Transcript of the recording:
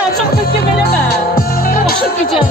Çox töküm eləmə. Oxşub gecə.